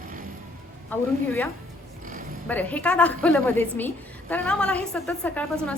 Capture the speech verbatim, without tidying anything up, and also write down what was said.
आवरून घेऊया. बरं, हे का दाखवलं मध्येच मी? तर ना मला हे सतत सकाळपासून.